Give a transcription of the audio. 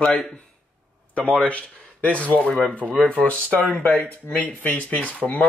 Plate demolished. This is what we went for. We went for a stone-baked meat feast pizza from